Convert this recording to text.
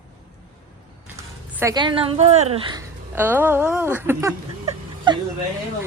Second number. O.